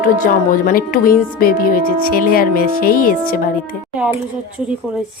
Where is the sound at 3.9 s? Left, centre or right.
Centre.